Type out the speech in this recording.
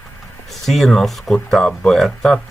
Синус кута бета.